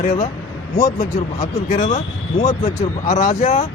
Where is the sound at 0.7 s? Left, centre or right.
Left.